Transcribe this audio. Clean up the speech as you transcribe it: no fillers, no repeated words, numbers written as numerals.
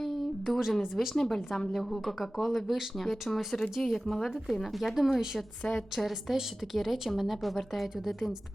Дуже незвичний бальзам для губ Кока-Коли вишня. Я чомусь радію, як мала дитина. Я думаю, що це через те, що такі речі мене повертають у дитинство.